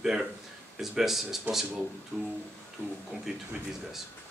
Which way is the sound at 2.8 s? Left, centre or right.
Right.